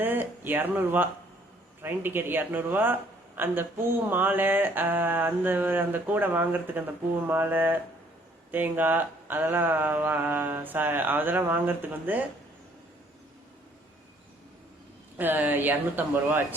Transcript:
200 ரூவா train ticket 200 ரூவா. அந்த பூ மாலை, அந்த அந்த கூடை வாங்குறதுக்கு, அந்த பூ மாலை தேங்காய் அதெல்லாம் வாங்குறதுக்கு வந்து 250 ரூபா ஆச்சு.